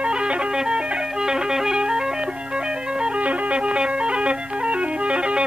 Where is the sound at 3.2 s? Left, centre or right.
Right.